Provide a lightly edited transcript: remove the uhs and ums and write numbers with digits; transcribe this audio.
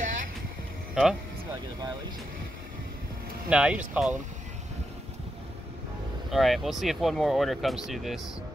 Huh? He's gonna get a violation. Nah, you just call him. All right, we'll see if one more order comes through this.